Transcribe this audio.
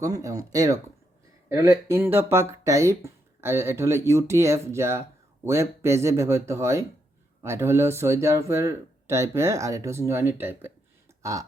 এবং এরকম। এটা হলো ইন্দো পাক টাইপ, আর এটা হলো ইউটিএফ, যা ওয়েব পেজে ব্যবহৃত হয়। আর এটা হলো সৌদি আরবের টাইপে, আর এটা হচ্ছে নুরানি টাইপে।